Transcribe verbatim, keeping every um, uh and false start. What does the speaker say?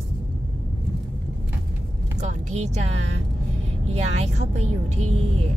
ก่อนที่จะ ย้ายเข้าไปอยู่ที่